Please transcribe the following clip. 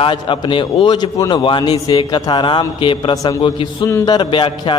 आज अपने ओजपूर्ण वाणी से कथाराम के प्रसंगों की सुंदर व्याख्या।